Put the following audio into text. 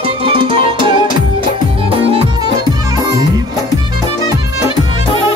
(no speech)